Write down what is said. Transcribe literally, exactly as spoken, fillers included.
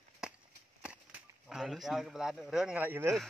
Halusnya. Ke Belanda eureun ngala ileus.